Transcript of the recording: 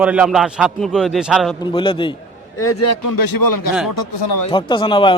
আমরা 7 মণ করে দিই, 7.5 মণ বলে দিই। এই যে এক মণ বেশি বলেন, কাস্টমার ঠকতেছে না ভাই? ঠকতেছে না ভাই।